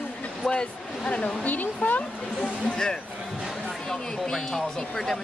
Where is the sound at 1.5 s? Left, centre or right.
Left.